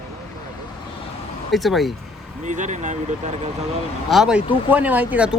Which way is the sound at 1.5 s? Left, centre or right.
Centre.